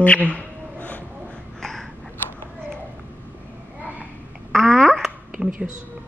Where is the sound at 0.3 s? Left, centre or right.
Left.